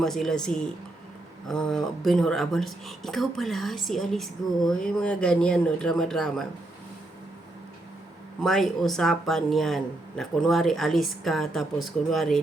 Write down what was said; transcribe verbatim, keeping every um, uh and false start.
Sila si uh, Benhur Abalos. Ikaw pala si Alice Guo. Yung mga ganyan, no, drama-drama. May usapan yan na kunwari alis ka, tapos kunwari.